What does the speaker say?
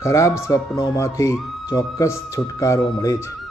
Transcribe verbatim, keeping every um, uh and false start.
ખરાબ સ્વપ્નોમાંથી ચોક્કસ છુટકારો મળે છે.